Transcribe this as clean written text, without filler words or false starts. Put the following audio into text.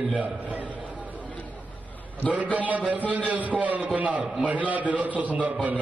వెళ్ళారు. దుర్గమ్మ దర్శనం చేసుకోవాలనుకున్నారు మహిళా దినోత్సవ సందర్భంగా.